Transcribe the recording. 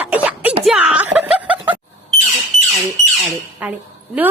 যা, আরে আরে আরে।